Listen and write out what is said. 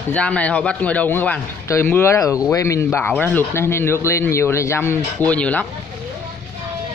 Giam này họ bắt ngoài đồng các bạn. Trời mưa đó, ở quê mình bão đó, lụt này nên nước lên nhiều nên giam cua nhiều lắm.